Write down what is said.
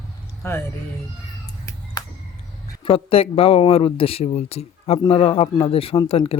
হায় রে। প্রত্যেক বাবা মার উদ্দেশ্যে বলছি, আপনারা আপনাদের সন্তানকে।